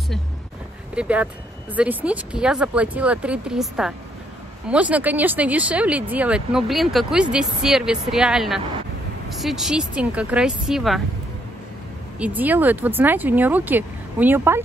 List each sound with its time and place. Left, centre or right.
0.9 s speech: centre
12.2 s speech: centre